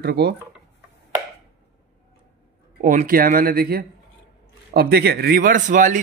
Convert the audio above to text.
को ऑन किया है मैंने, देखिए। अब देखिए रिवर्स वाली।